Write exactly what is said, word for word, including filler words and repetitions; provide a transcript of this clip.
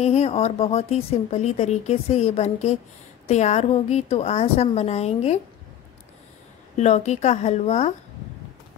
हैं और बहुत ही सिंपली तरीके से ये बनके तैयार होगी। तो आज हम बनाएंगे लौकी का हलवा।